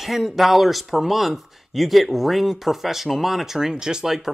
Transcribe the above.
$10 per month, you get Ring Professional Monitoring, just like